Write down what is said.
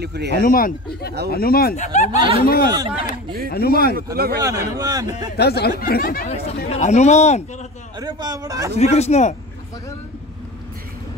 Hanuman, Hanuman, Hanuman, Hanuman. Hanuman. Hanuman. अरे बाबा. श्रीकृष्ण.